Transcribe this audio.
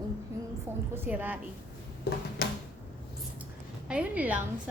Yung phone ko sira eh. Ayun lang.